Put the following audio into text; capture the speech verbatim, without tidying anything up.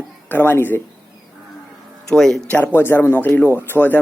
કરવાની છે. ચોય ચાર પાંચ હજારમાં નોકરી લો, છ હજાર.